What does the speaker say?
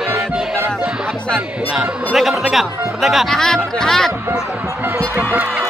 Tentara kehabisan. Nah, merdeka, merdeka, merdeka. Tahan, tahan.